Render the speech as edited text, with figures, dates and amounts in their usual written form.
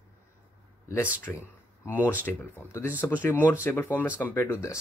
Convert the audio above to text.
Less strain, more stable form. So this is supposed to be more stable form as compared to this.